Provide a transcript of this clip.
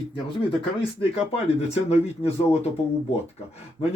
Розумієте, корисні копалини – це новітнє золото Полуботка. На